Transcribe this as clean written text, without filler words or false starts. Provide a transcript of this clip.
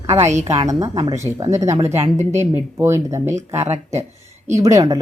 അതാ ഈ കാണുന്ന നമ്മുടെ ഷേപ്പ്. എന്നിട്ട് നമ്മൾ രണ്ടിന്റെയും മിഡ് പോയിൻറ്റ് തമ്മിൽ കറക്റ്റ് ഇവിടെ ഉണ്ടല്ലോ.